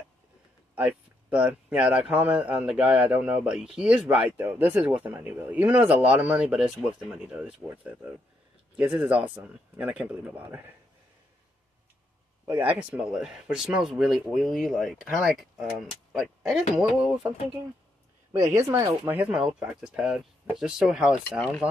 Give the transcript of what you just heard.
But yeah, that comment on the guy, I don't know, but he is right though. This is worth the money, really. Even though it's a lot of money, but it's worth the money though. It's worth it though. Yes, this is awesome, and I can't believe I bought it. But yeah, I can smell it, which smells really oily, like kind of like I guess more oil if I'm thinking. But yeah, here's my old practice pad. Just so how it sounds on.